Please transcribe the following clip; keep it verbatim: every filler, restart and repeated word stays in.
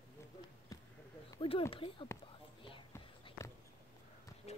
We're going to put it above there. Like,